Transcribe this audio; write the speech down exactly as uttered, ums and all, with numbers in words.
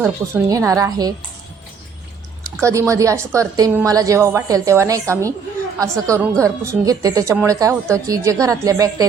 घर पुसून घेणार आहे. कधी मधी असं करते मी, मला जेव्हा वाटेल तेव्हा नाही का मी असं करून घर पुसून घेते. त्याच्यामुळे काय होतं की जे घरातल्या बॅक्टेरिया.